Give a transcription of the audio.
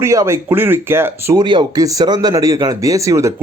சூர்யாவை குளிர்விக்க சூர்யாவுக்கு சிறந்த நடிகருக்கான தேசிய விருதை.